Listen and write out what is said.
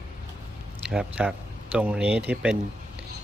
ครับจากตรงนี้ที่เป็น